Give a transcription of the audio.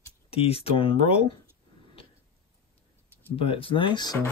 These don't roll, but it's nice. So